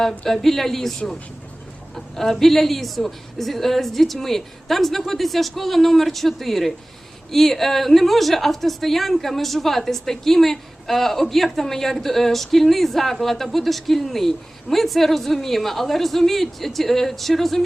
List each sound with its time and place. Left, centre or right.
0.3 s a woman's voice: centre